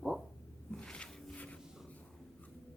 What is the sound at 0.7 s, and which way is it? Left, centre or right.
Music, centre.